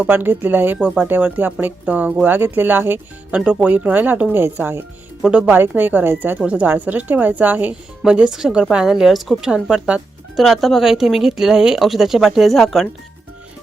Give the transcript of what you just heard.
पोळपाट घेतलेला आहे. पोळपाट्यावरती आपण एक गोळा घेतलेला आहे आणि तो पोळीप्रमाणे लाटून घ्यायचा आहे. पण तो बारीक नाही करायचा आहे, थोडासा जाडसरच ठेवायचा आहे, म्हणजेच शंकरपाळ्यांना लेयर्स खूप छान पडतात. तर आता बघा, इथे मी घेतलेलं आहे औषधाच्या बाटलीचे झाकण.